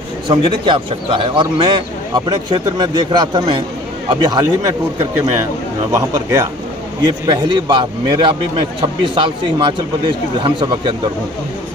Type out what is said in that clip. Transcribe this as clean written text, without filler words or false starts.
समझने की आवश्यकता है। और मैं अपने क्षेत्र में देख रहा था, मैं अभी हाल ही में टूर करके मैं वहाँ पर गया। ये पहली बार मेरे अभी मैं 26 साल से हिमाचल प्रदेश की विधानसभा के अंदर हूँ।